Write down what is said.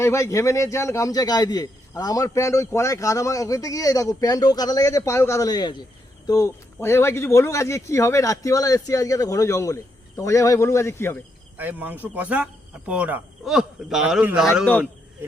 ভাই ঘেমে নিয়েছেন গামছা গায়ে দিয়ে, আর আমার প্যান্ট ওই কড়ায় কাদা মাখাতে গিয়ে দেখো প্যান্টও কাদা লেগে গেছে, পায়েও কাদা লেগে গেছে। তো অজয় ভাই কিছু বলুক আজকে কি হবে, রাত্রিবেলা এসছি আজকে একটা ঘন জঙ্গলে, তো অজয় ভাই বলুক আজকে কি হবে। এই মাংস কষা আর পরোটা। ও দারুণ দারুণ।